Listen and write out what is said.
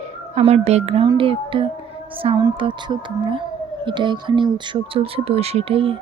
আমার ব্যাকগ্রাউন্ডে একটা সাউন্ড পাচ্ছ তোমরা, এটা এখানে উৎসব চলছে, তো সেটাই।